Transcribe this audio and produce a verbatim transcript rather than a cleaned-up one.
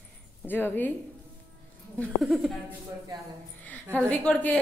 जो अभी हल्दी कोड़ के।